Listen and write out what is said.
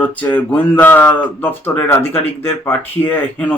হচ্ছে গোয়েন্দা দপ্তরের আধিকারিকদের পাঠিয়ে হেন।